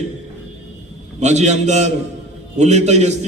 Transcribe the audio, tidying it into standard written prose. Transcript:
माजी आमदार कोल्हेताई असतील.